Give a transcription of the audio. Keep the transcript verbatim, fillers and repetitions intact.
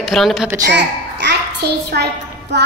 Put on a puppet show. Uh, that tastes like.